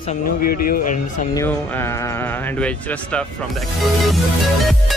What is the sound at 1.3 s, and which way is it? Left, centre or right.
Speech, centre.